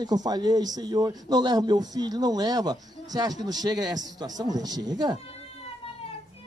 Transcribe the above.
Que eu falhei, Senhor, não leva meu filho, não leva. Você acha que não chega essa situação? Chega.